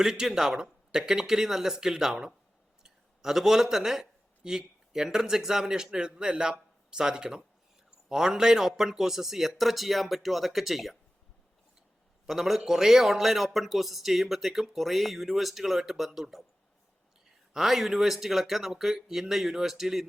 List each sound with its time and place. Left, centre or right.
0.0 s a man's voice: centre
12.2 s a man's voice: centre
17.5 s a man's voice: centre